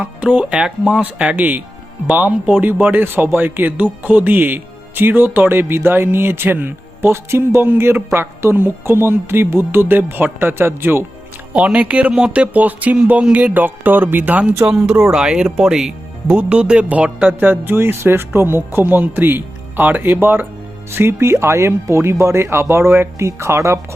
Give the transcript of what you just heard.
মাত্র এক মাস আগে বাম পরিবারে সবাইকে দুঃখ দিয়ে চিরতরে বিদায় নিয়েছেন পশ্চিমবঙ্গের প্রাক্তন মুখ্যমন্ত্রী বুদ্ধদেব ভট্টাচার্য। অনেকের মতে পশ্চিমবঙ্গে ডক্টর বিধানচন্দ্র রায়ের পরে বুদ্ধদেব ভট্টাচার্যই শ্রেষ্ঠ মুখ্যমন্ত্রী। আর এবার সিপিআইএম পরিবারে আবারও একটি খারাপ।